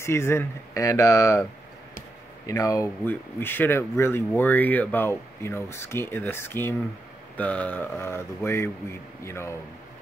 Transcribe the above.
Season, and you know, we shouldn't really worry about, you know, the scheme, the way we, you know,